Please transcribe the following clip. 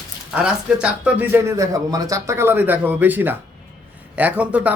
আর আজকে চারটা ডিজাইনে দেখাবো, মানে চারটা কালারই দেখাবো, বেশি না। এখন তো।